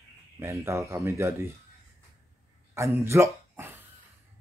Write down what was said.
Mental kami jadi anjlok.